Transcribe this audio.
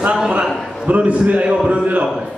Saan u maraan banooni sidii ayagoo banooni oo kale.